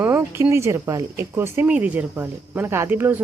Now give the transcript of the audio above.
కింది జరపాలి, ఎక్కువ వస్తే మీది జరపాలి. మనకు ఆది బ్లౌజ్.